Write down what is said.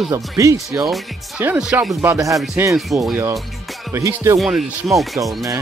Was a beast, yo. Shannon Sharpe was about to have his hands full, yo. But he still wanted to smoke, though, man.